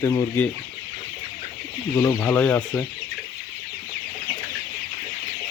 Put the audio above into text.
মুরগিগুলো ভালোই আছে।